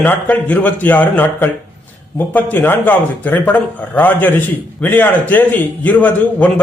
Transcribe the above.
நாட்கள் 26 நாட்கள். 34வது திரைப்படம் ராஜரிஷி. வெளியான தேதி 20/9.